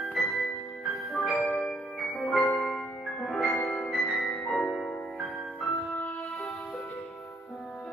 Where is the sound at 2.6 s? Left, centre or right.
Centre.